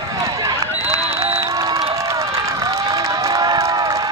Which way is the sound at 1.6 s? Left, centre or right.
Right.